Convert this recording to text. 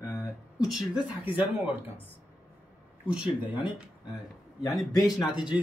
3 yilda 8,5 olar ekansiz. 3 yilda, ya'ni 5 natija.